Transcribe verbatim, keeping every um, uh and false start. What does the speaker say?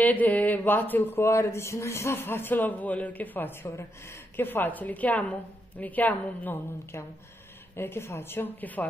Vede, batte il cuore, dice: non ce la faccio la voglia, che faccio ora? Che faccio? Li chiamo? Li chiamo? No, non chiamo. Eh, che faccio? Che faccio?